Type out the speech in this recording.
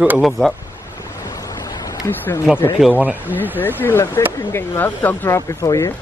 I love that. You certainly did. Proper cool, wasn't it? You did. You loved it. Couldn't get you up. Dogs were out before you.